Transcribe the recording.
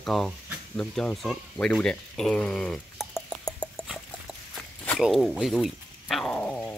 Con đâm cho sớm quay đuôi nè. Trời, quay đuôi.